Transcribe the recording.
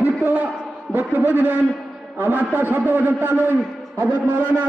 বক্তব্য দিবেন আমার তার শব্দ তালই হযরত মাওলানা।